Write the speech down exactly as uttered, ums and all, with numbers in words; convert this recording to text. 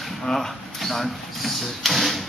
二、三、四。